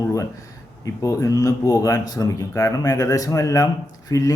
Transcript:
മുഴുവൻ ഇപ്പോൾ ഇന്ന് പോകാൻ ശ്രമിക്കും. കാരണം ഏകദേശം എല്ലാം ഫില്ലിങ്.